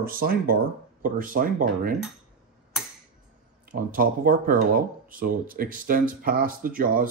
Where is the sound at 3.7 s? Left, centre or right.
Right.